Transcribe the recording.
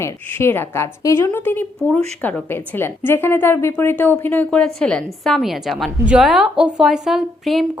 সেরা কাজ। এজন্য তিনি পুরস্কারও পেয়েছিলেন, যেখানে তার বিপরীতে অভিনয় করেছিলেন সামিয়া জামান। জয়া ও ফয়সাল প্রেম।